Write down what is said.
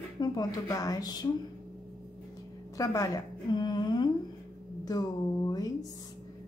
Um ponto baixo. Trabalha 1, 2,